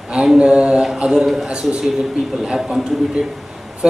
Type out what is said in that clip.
And other associated people have contributed.